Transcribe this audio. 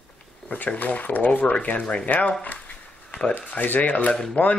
which I won't go over again right now. But Isaiah 11:1.